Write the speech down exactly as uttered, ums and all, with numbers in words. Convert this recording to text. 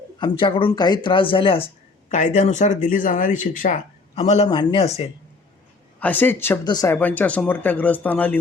आमच्याकडून काही त्रास झाल्यास कायद्यानुसार दिली जाणारी शिक्षा आम्हाला मान्य असेल. असेच शब्द साहेबांच्या समोर त्या गृहस्थांना लिहून.